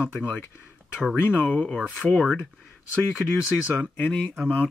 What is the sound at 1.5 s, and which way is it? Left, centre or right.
Speech, left.